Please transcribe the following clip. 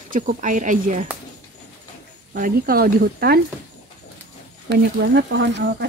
Cukup air aja. Apalagi kalau di hutan banyak banget pohon.